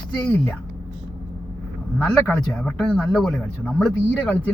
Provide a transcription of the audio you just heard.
ഇല്ല. നല്ല കളിച്ചു എവർട്ടൺ, നല്ലപോലെ കളിച്ചു. നമ്മൾ തീരെ കളിച്ചില്ല.